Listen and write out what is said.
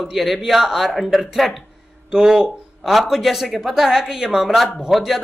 Arabia are under threat। तो आपको जैसे कि पता है कि ये मामला बहुत ज़्यादा।